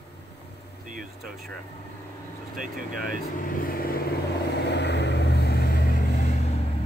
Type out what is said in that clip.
to use a tow strap. So stay tuned, guys.